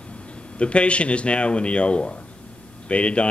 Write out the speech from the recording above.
The patient is now in the OR. Betadine